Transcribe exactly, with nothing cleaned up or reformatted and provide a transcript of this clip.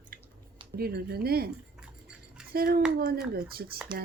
우리 루루는 새로운 거는 며칠 지나.